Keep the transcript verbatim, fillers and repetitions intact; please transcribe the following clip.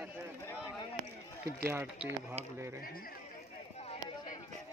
विद्यार्थी भाग ले रहे हैं।